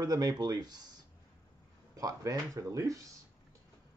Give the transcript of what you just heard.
For the Maple Leafs. Potvin for the Leafs.